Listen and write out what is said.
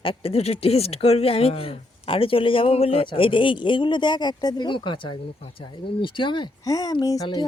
একটা দুটো টেস্ট করবি, আমি আরো চলে যাবো বলে। এইগুলো দেখ একটা দুটো। এগুলো কাঁচা, এগুলো কাঁচা, এগুলো মিষ্টি হবে। হ্যাঁ, মিষ্টি।